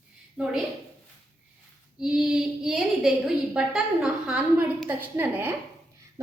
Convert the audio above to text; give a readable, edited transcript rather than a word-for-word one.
ನೋಡಿ, ಈ ಏನಿದೆ ಇದು, ಈ ಬಟನ್ನ ಆನ್ ಮಾಡಿದ ತಕ್ಷಣವೇ.